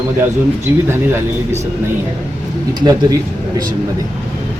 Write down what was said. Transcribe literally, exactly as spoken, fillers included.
मध्ये अजून जीवितहानी झालेली दिसत नाही आहे इथल्या तरी पेशंटमध्ये.